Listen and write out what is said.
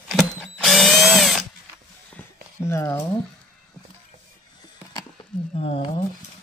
No. No.